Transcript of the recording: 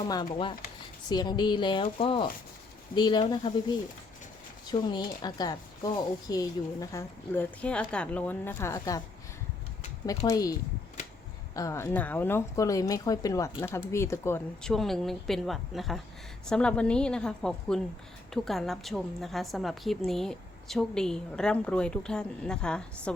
มาบอกว่าเสียงดีแล้วก็ ดีแล้วนะคะพี่ๆ ช่วงนี้อากาศก็โอเคอยู่นะคะ เหลือแค่อากาศร้อนนะคะ อากาศ ไม่ค่อย หนาวเนาะก็เลยไม่ค่อยเป็นหวัดนะคะพี่ๆแต่ก่อนช่วงหนึ่งเป็นหวัดนะคะสำหรับวันนี้นะคะขอบคุณทุกการรับชมนะคะสำหรับคลิปนี้โชคดีร่ำรวยทุกท่านนะคะ